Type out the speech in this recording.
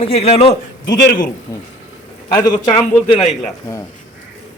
কি এগুলা হলো দুধের গরু। আর দেখো চাম বলতে না এগুলা। হ্যাঁ।